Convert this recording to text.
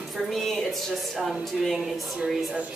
For me, it's just doing a series of